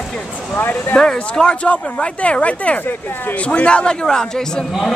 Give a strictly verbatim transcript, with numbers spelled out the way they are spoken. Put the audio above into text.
There, his guard's open. Right there, right there. Swing that leg around, Jason.